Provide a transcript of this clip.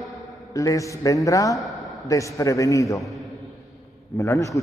les vendrá desprevenido. ¿Me lo han escuchado?